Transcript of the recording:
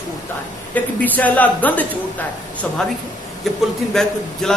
छोड़ता है, एक विषैला गंध छोड़ता है। स्वाभाविक है, जब पॉलिथीन बैग को जला।